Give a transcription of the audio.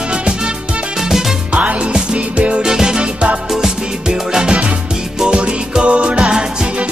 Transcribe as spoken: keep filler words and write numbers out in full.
Ice B बेवडी आनी बापूस B बेवडा, ही पोरी कोणाची?